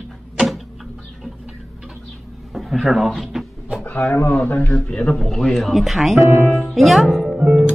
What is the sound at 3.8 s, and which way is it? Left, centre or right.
A man's voice, left.